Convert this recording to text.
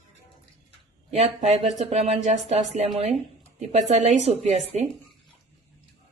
यात फायबरचं प्रमाण जास्त असल्यामुळे ती पचायलाही सोपी असते.